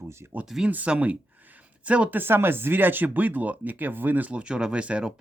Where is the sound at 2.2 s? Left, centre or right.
Right.